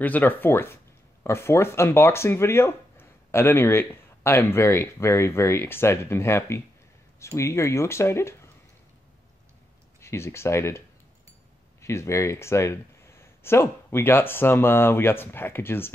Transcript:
Or is it our fourth? Our fourth unboxing video? At any rate, I am very, very, very excited and happy. Sweetie, are you excited? She's excited. She's very excited. So, we got some packages.